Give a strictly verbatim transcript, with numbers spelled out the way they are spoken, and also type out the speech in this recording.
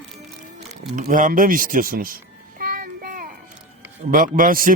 Pembe mi istiyorsunuz? Pembe. Bak ben size